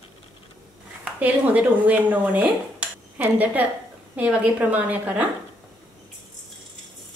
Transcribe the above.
තෙල් හොඳට උණු වෙන්න ඕනේ. හැන්දට මේ වගේ ප්‍රමාණයක් අරන්.